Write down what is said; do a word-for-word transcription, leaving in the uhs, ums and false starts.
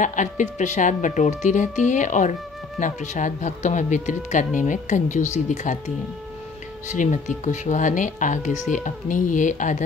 अर्पित प्रसाद बटोरती रहती है और अपना प्रसाद भक्तों में वितरित करने में कंजूसी दिखाती हैं। श्रीमती कुशवाहा ने आगे से अपनी ये आदत।